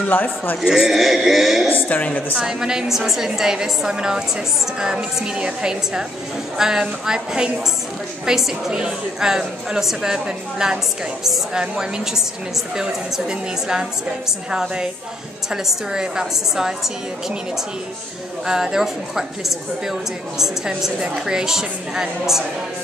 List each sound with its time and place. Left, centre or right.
0.1 s a man's voice: left
0.6 s a man's voice: centre
2.0 s a man's voice: left
2.3 s a woman's voice: centre
11.2 s a man's voice: centre
18.4 s a woman's voice: centre